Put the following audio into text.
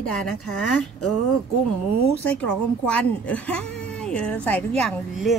ดานะคะ กุ้งหมูไส้กรอกลมควัน ใส่ทุกอย่างเลย